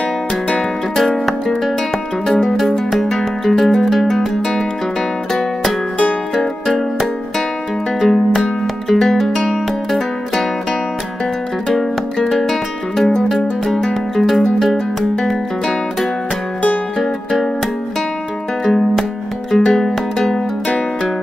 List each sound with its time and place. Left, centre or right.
0.6 s music: centre
2.2 s music: centre
2.5 s music: centre
8.0 s music: centre
12.3 s music: centre
14.1 s music: centre
17.0 s music: centre
18.7 s music: centre
20.6 s music: left